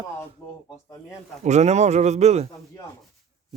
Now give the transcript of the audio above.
Одного постамента. Уже нема, вже розбили? Там яма.